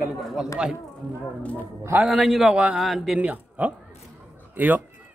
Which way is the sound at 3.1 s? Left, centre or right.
Right.